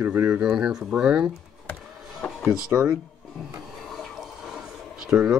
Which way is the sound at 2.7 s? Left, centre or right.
Right.